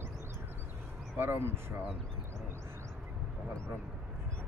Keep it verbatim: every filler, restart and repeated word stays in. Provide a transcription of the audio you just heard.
परम शांति, परम शांति, परब्रह्म।